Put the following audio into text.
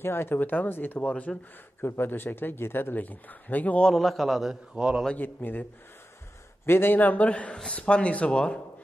Aytib o'tamiz, e'tibor uchun ko'rpa to'shaklar ketadi, lekin g'olilar qoladi, g'olilar ketmaydi. Bu yerda yana bir спальный si bor.